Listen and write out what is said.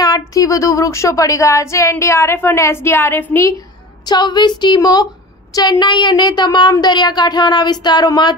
8થી વધુ વૃક્ષો પડી ગયા છે. એનડીઆરએફ અને એસડીઆરએફની 26 ટીમો ચેન્નાઈ અને તમામ દરિયાકાંઠાના વિસ્તારોમાં.